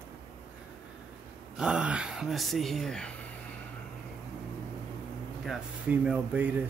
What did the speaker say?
Let's see here. Got female betta.